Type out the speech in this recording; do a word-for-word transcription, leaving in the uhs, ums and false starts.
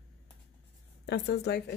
That says life.